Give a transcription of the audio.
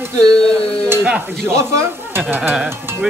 Zirof, hein ? Oui.